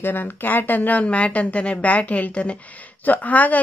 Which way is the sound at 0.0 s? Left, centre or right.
Left.